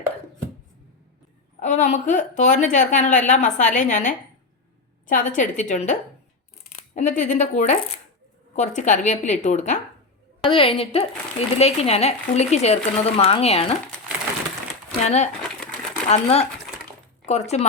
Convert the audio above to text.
അപ്പോൾ നമുക്ക് തോരന് ചേർക്കാനുള്ള എല്ലാ മസാലയും ഞാൻ ചതച്ചെടുത്തിട്ടുണ്ട്. എന്നിട്ട് ഇതിന്റെ കൂടെ കുറച്ച് കറിവേപ്പില ഇട്ട് കൊടുക്കാം. അത് കഴിഞ്ഞിട്ട് ഇതിലേക്ക് ഞാൻ പുളിക്ക് ചേർക്കുന്നത് മാങ്ങയാണ്. ഞാൻ അന്ന് കുറച്ച്.